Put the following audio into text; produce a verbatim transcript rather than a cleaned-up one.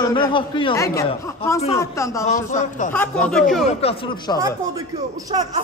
Mən haqqın yanındayam. Əgər hansı haqdan danışırsan? Haqq odur ki, qaçırıb uşağı. Haqq odur ki, uşaq.